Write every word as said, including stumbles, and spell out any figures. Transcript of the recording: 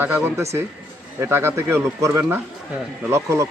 টাকা গুনতেছি, এই টাকা থেকে লোভ করবেন না, লক্ষ লক্ষ।